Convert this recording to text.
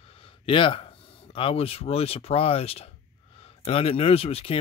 Yeah, I was really surprised. And I didn't notice it was